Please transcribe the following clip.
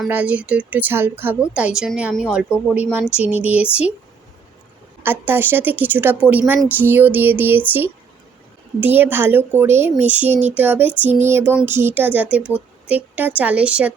আমরা যেহেতু একটু ঝাল খাবো, তাই জন্যে আমি অল্প পরিমাণ চিনি দিয়েছি। আর তার সাথে কিছুটা পরিমাণ ঘিও দিয়ে দিয়েছি। দিয়ে ভালো করে মিশিয়ে নিতে হবে চিনি এবং ঘিটা, যাতে প্রত্যেকটা চালের সাথে।